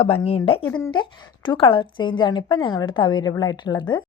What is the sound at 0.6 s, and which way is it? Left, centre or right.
Speech, centre.